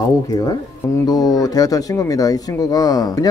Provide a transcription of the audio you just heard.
5개월 정도 되었던 친구입니다. 이 친구가.